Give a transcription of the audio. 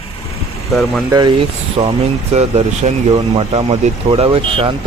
तर मंडळी, स्वामींचं दर्शन घेऊन मठामध्ये थोडा वेळ शांत.